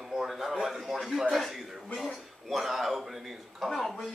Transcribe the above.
The morning. I don't like the morning class either. One eye open and needing some coffee. No, when